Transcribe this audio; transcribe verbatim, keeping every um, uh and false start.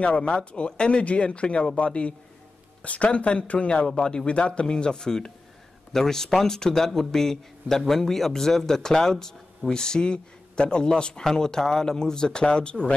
Our mouths or energy entering our body, strength entering our body without the means of food? The response to that would be that when we observe the clouds, we see that Allah subhanahu wa ta'ala moves the clouds.